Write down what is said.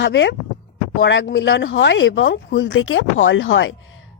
পরাগ মিলন হয় এবং ফুল থেকে ফল হয়।